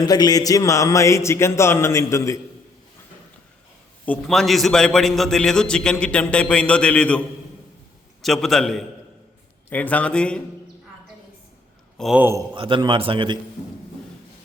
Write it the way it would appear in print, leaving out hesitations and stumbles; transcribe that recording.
గంటలకు లేచి మా అమ్మాయి చికెన్తో అన్నం తింటుంది. ఉప్మాన్ చేసి భయపడిందో తెలియదు, చికెన్కి టెంప్ట్ అయిపోయిందో తెలియదు. చెప్పు తల్లి, ఏంటి సంగతి? ఓ అదన్నమాట సంగతి.